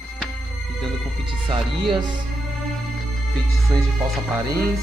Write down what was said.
Lidando com feitiçarias, feitições de falsa aparência.